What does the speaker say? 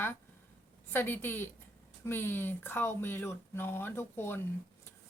สถิติ มีเข้ามีหลุดเนาะทุกคน